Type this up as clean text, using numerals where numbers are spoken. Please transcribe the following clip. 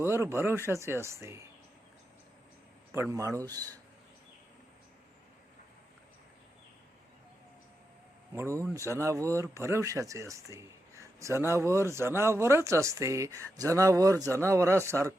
भरवशाचे असते, पण माणूस म्हणून जनावर भरवशाचे असते. जनावर जनावरच असते. जनावर जनावरासारखं.